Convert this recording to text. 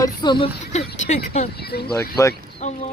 Sanıp kek attım. Bak bak. Ama.